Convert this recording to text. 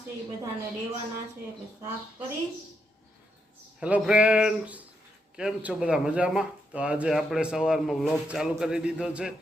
છે, એ બધાને લેવાના છે, એટલે સાફ કરી. હેલો ફ્રેન્ડ્સ, કેમ છો બધા? મજામાં? તો આજે આપણે સવારમાં વ્લોગ ચાલુ કરી દીધો છે.